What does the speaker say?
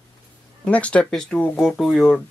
Next step is to go to your